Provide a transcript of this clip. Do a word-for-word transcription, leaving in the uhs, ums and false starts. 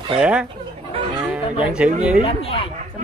Khỏe, à, vạn sự như ý.